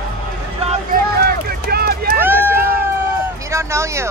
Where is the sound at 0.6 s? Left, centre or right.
Right.